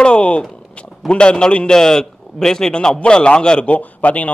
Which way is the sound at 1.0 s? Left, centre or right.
Centre.